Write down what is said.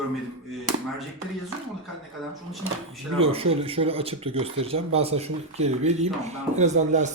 Görmedim. Mercekleri yazıyor mu orada ne kadarmış? Onun için de bir şeyler var. Biliyorum, şöyle şöyle açıp da göstereceğim. Ben sana şunu geri vereyim. Tamam, ben En azından lens.